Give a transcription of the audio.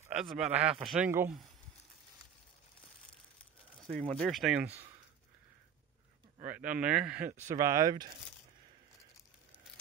That's about a half a shingle. See my deer stands right down there. It survived.